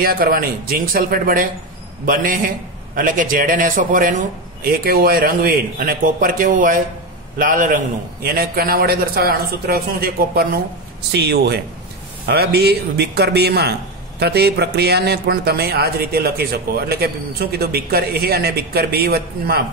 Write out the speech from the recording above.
કરવાની ઝીંક સલ્ફેટ વડે બને છે, એટલે કે ZnSO4 એનું એ કેવું હોય? રંગવિહીન. અને કોપર કેવું હોય? લાલ રંગનું. એને કેના વડે દર્શાવે? અણુસૂત્ર શું છે કોપરનું? Cu છે. હવે બીકર બીમાં થતી પ્રક્રિયાને પણ તમે આ જ રીતે લખી શકો. એટલે કે શું કીધું? બીકર એ અને બીકર બી માં.